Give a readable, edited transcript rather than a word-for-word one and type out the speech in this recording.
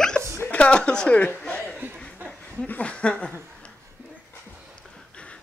Closer.